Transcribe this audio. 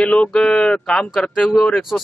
ये लोग काम करते हुए और एक